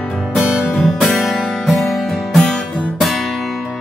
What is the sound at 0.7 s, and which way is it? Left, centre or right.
Music, centre.